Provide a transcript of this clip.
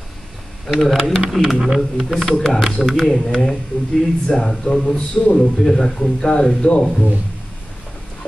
Allora, il film in questo caso viene utilizzato non solo per raccontare dopo.